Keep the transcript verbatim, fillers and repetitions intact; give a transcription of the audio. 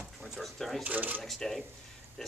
Twenty-third. twenty-third, the next day.